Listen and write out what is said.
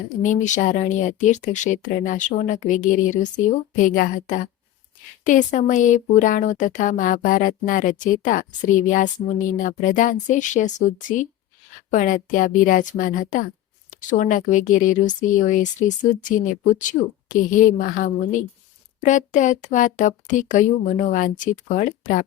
નૈમિષારણ્ય તીર્થક્ષેત્રના શૌનક વગેરે ઋષિઓ ભેગા હતા. તે સમયે પુરાણો તથા મહાભારતના રચયિતા શ્રી વ્યાસ મુનિના પ્રધાન શિષ્ય સૂતજી પણ ત્યાં બિરાજમાન હતા. શૌનક વગેરે ઋષિઓએ શ્રી સૂતજીને પૂછ્યું કે હે મહામુનિ, વ્રત અથવા તપથી કયું મનોવાંછિત ફળ પ્રાપ્ત